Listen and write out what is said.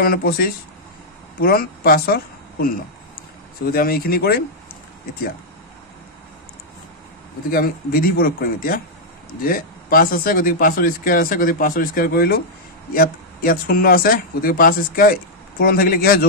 মানে 25 পূৰণ 5ৰ 0। গতিকে আমি এইখিনি কৰিম এতিয়া। গতিকে আমি বিধি প্ৰয়োগ কৰিম এতিয়া যে 5 আছে, গতিকে 5ৰ স্কুৱাৰ আছে, গতিকে 5ৰ স্কুৱাৰ কৰিলোঁ। ইয়াত 0 আছে, গতিকে 5 স্কুৱাৰ পূৰণ থাকিলে কি হয়? যোগ।